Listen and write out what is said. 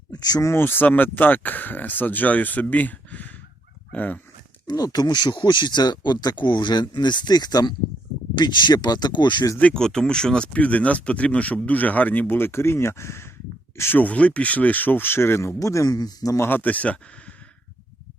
Чому саме так саджаю собі? Ну, тому що хочеться от такого вже не з тих там підщепа, а такого щось дикого, тому що у нас південь, нас потрібно, щоб дуже гарні були коріння, що вглиб ішли, що в ширину. Будемо намагатися.